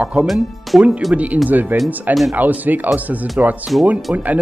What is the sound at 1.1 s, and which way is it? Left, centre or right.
A man's voice, right.